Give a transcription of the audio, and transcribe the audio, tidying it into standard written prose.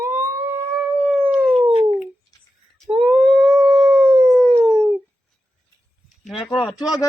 નેકરો ચો.